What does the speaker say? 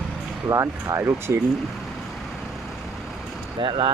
ร้านขายลูกชิ้น และร้าน